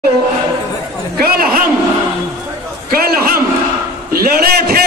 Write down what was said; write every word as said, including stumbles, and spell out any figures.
कल हम कल हम लड़े थे।